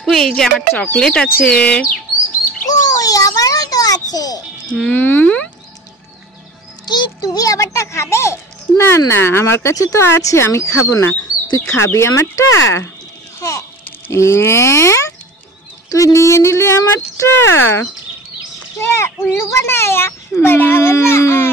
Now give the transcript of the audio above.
এই যে আমার চকলেট আছে। কই, আমারও তো আছে। কি তুমি আমারটা খাবে? না না, আমার কাছে তো আছে, আমি খাবো না। তুই খাবি আমারটা? হ্যাঁ। তুই নিয়ে নিলি আমারটা? হ্যাঁ, উল্লু বানায়া। বড়া।